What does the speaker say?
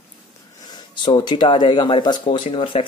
So theta आ जाएगा हमारे पास cos inverse x.